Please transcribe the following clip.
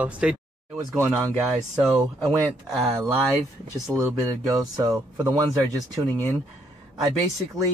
Stay. What's going on, guys? So I went live just a little bit ago. So for the ones that are just tuning in, I basically